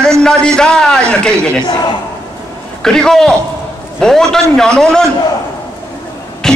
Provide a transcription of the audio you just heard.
날이다 이렇게 얘기를 했어요. 그리고 모든 연호는.